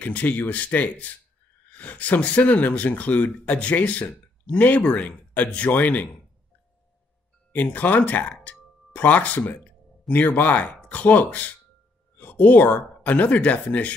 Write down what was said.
Contiguous states. Some synonyms include adjacent, neighboring, adjoining, in contact, proximate, nearby, close. Or another definition.